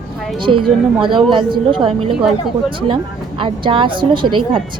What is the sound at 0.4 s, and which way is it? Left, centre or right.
Speech, centre.